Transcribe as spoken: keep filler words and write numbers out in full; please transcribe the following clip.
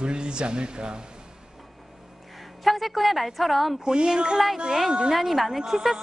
놀리지 않을까. 형식군의 말처럼 보니 앤 클라이드엔 유난히 많은 키스.